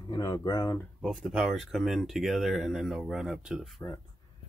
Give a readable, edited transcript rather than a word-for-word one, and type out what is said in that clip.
You know, ground, both the powers come in together and then they'll run up to the front.